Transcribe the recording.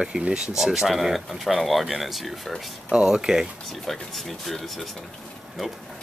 Recognition system here. I'm trying to log in as you first. Oh, okay. See if I can sneak through the system. Nope.